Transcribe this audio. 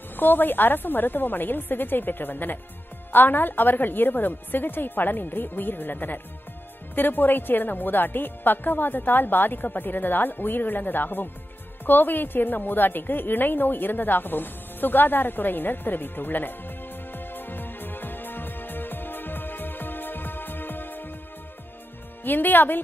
கோவை அரசு மருத்துவமனையில் சிகிச்சை பெற்று வந்தனர். ஆனால் அவர்கள் இருவரும் சிகிச்சை பலனின்றி உயிரிழந்தனர். திருப்பூரைச் சேர்ந்த மூதாட்டி பக்கவாதத்தால் பாதிக்கப்பட்டிருந்ததால் உயிரிழந்ததாகவும், கோவையைச் சேர்ந்த மூதாட்டிக்கு இணை நோய் இருந்ததாகவும் சுகாதாரத்துறையினர் தெரிவித்துள்ளனர். இந்தியாவில்